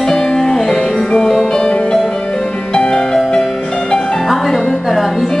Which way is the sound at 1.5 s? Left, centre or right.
Left.